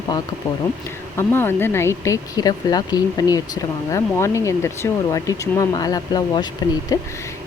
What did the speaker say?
பார்க்க போகிறோம். அம்மா வந்து நைட்டே கீரை ஃபுல்லாக க்ளீன் பண்ணி வச்சுருவாங்க. மார்னிங் எந்திரிச்சு ஒரு வாட்டி சும்மா மேலாப்பில் வாஷ் பண்ணிவிட்டு.